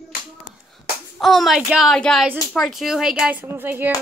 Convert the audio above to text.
Oh my god, guys, this is part 2. Hey guys, I'm here.